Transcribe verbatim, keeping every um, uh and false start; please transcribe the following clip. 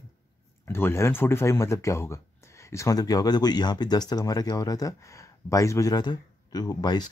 देखो eleven forty five मतलब क्या होगा, इसका मतलब क्या होगा, देखो यहाँ पे दस तक हमारा क्या हो रहा था, बाईस बज रहा था, तो बाईस।